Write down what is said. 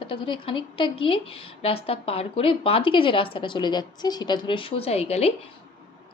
ধরে খানিকটা গিয়ে রাস্তা পার করে বাঁদিকে যে রাস্তাটা চলে যাচ্ছে সেটা ধরে সোজা এগালেই।